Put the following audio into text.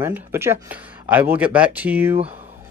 But yeah, I will get back to you.